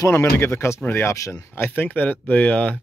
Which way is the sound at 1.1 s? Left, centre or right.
Left.